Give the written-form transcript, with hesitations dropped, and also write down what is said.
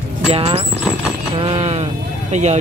Dạ. Bây giờ.